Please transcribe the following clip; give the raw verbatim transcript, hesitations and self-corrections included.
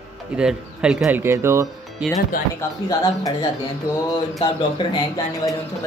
इधर हल्के हल्के, तो ये ना दाने काफ़ी ज़्यादा बढ़ जाते हैं। तो इनका डॉक्टर हैं जाने वाले, उनसे।